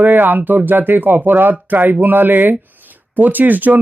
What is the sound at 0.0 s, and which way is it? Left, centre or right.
Speech, right.